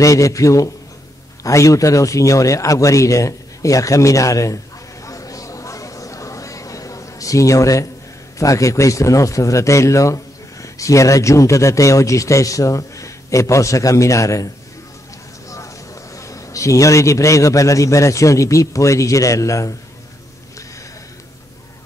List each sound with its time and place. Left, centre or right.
0.0 s a man's voice: left
5.0 s a sound: left
8.4 s a man's voice: left
15.5 s a man's voice: left